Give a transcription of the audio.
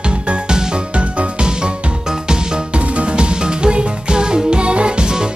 We connect.